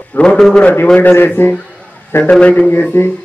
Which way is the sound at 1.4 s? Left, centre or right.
Left.